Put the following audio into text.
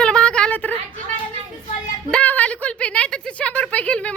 महाग आलं तर 10 वाली कुल्फी नाही तर ते 100 रुपये घेईल मी.